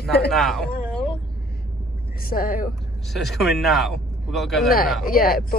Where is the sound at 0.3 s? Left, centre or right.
Centre.